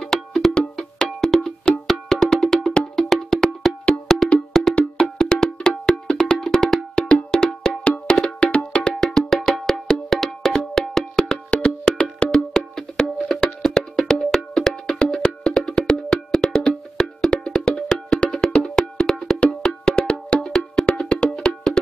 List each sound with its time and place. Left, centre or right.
0.0 s wood block: centre
15.2 s music: centre
15.9 s wood block: centre